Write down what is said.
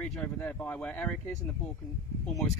Bridge over there by where Eric is, and the ball can almost.